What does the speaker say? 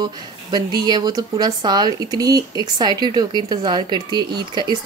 बंदी है वो तो पूरा साल इतनी एक्साइटेड होकर इंतज़ार करती है ईद का। इस।